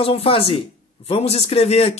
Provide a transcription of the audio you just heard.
Nós vamos fazer? Vamos escrever aqui.